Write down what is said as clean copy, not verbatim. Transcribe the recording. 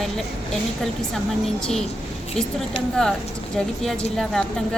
ఎన్నికలకి సంబంధించి విస్తృతంగా జగిత్యాల జిల్లా వ్యాప్తంగా.